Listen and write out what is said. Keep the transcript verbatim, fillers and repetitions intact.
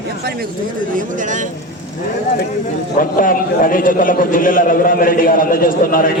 మొత్తం పది జతలకు జిల్లాల రఘురామిరెడ్డి గారు అందజేస్తున్నారండి.